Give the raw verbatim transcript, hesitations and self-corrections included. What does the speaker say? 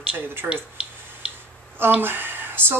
To tell you the truth. Um, so.